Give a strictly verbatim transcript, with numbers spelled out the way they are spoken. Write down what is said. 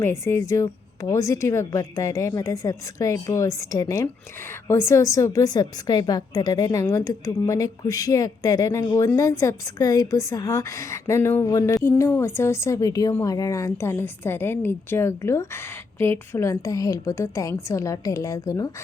Message positive ಆಗಿ ಬರ್ತಾಯಿದೆ ಮತ್ತು ಸಬ್ಸ್ಕ್ರೈಬು ಅಷ್ಟೇ, ಹೊಸ ಹೊಸೊಬ್ಬರು ಸಬ್ಸ್ಕ್ರೈಬ್ ಆಗ್ತಾಯಿದ್ದಾರೆ. ನನಗಂತೂ ತುಂಬಾ ಖುಷಿ ಆಗ್ತಾಯಿದೆ. ನಂಗೆ ಒಂದೊಂದು ಸಬ್ಸ್ಕ್ರೈಬು ಸಹ ನಾನು ಒಂದೊಂದು ಇನ್ನೂ ಹೊಸ ಹೊಸ ವಿಡಿಯೋ ಮಾಡೋಣ ಅಂತ ಅನ್ನಿಸ್ತಾರೆ. ನಿಜವಾಗ್ಲೂ ಗ್ರೇಟ್ಫುಲ್ ಅಂತ ಹೇಳ್ಬೋದು. Thanks a lot ಎಲ್ಲರಿಗೂ.